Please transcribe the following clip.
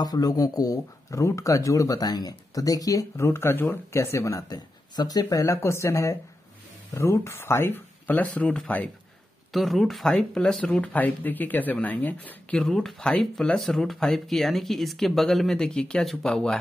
आप लोगों को रूट का जोड़ बताएंगे। तो देखिए रूट का जोड़ कैसे बनाते हैं। सबसे पहला क्वेश्चन है √5 प्लस √5। तो √5 प्लस √5 देखिए कैसे बनाएंगे कि √5 प्लस √5 की, यानी कि इसके बगल में देखिए क्या छुपा हुआ।